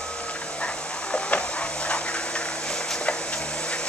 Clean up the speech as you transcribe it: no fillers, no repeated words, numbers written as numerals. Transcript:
(no speech)